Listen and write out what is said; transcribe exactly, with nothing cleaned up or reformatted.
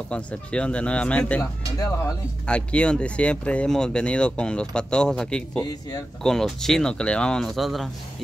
Concepción de nuevamente. Aquí donde siempre hemos venido con los patojos, aquí sí, con los chinos que le llamamos nosotros.